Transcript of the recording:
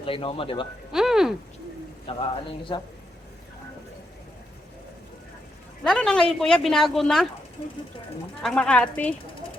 Trinoma, di ba? Mm. Tsaka ano yung isa? Lalo na ngayon, kuya, binago na ang Makati.